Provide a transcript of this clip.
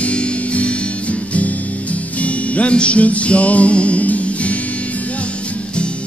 Redemption song.